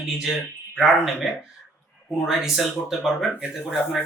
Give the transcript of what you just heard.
নিজের ব্র্যান্ড নেমে পুনরায় রিসেল করতে পারবেন। এতে করে আপনার।